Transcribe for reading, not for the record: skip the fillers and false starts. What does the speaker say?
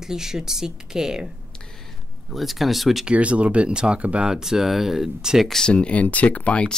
Should seek care. Let's kind of switch gears a little bit and talk about ticks and tick bites.